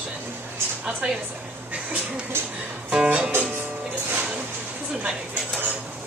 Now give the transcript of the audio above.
I'll tell you in a second. This isn't my example.